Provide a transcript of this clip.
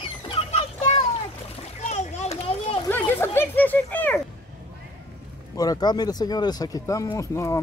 Look, there's a big fish right there. Por acá, miren, señores, aquí estamos nuevamente.